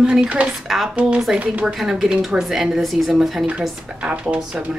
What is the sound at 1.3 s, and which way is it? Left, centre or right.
Speech, right.